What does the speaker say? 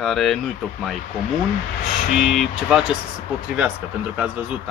Care nu-i tocmai comun și ceva ce să se potrivească, pentru că ați văzut,